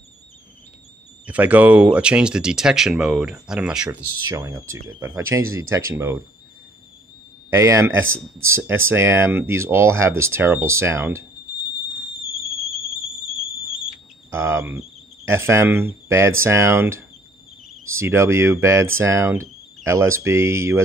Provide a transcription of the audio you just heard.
If I go change the detection mode, I'm not sure if this is showing up too good, but if I change the detection mode, AM, SAM, these all have this terrible sound. FM, bad sound. CW, bad sound. LSB,